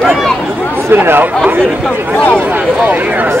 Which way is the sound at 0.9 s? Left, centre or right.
Right.